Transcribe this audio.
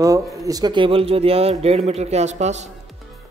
तो इसका केबल जो दिया है 1.5 मीटर के आसपास।